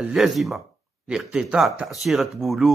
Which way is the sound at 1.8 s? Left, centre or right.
Centre.